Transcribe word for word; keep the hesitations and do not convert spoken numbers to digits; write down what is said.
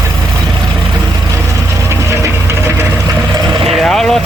เดี๋ยวรถ